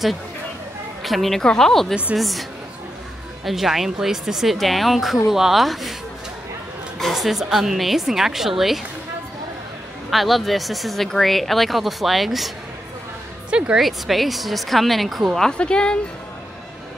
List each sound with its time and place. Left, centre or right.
1.0 s speech: centre
3.4 s speech: centre
7.0 s speech: centre
10.1 s speech: centre
13.5 s speech: centre
13.8 s speech: centre